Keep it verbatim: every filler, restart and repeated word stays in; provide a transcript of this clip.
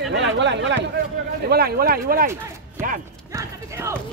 Iwalay, iwalay, iwalay. Iwalay, iwalay, iwalay. Yan.